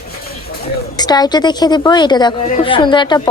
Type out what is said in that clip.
স্টাইলটা দেখিয়ে দিব। এটা দেখো, খুব সুন্দর একটা।